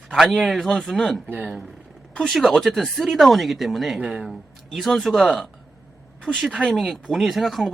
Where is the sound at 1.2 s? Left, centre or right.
Right.